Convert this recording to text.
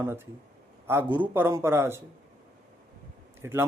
નથી. આ ગુરુ પરંપરા છે. એટલા.